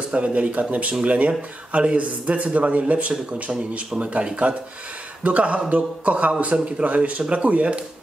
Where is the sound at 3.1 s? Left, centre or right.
Right.